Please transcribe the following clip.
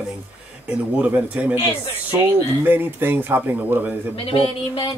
In the world of entertainment, there's so many things happening in the world of entertainment. Many, many, many.